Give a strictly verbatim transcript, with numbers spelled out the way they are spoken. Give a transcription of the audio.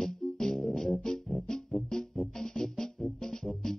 (no speech)